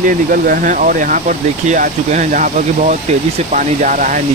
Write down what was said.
लिए निकल गए हैं और यहाँ पर देखिए आ चुके हैं जहाँ पर कि बहुत तेज़ी से पानी जा रहा है।